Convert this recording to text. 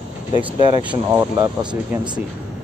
The X direction overlap, as you can see.